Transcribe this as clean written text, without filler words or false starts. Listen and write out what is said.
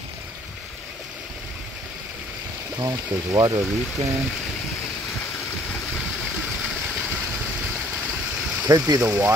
Pump, there's water leaking. Could be the water.